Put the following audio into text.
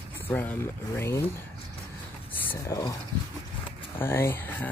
from rain. So I